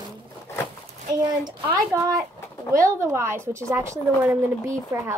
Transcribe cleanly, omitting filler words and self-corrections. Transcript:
And I got Will the Wise, which is actually the one I'm going to be for Halloween.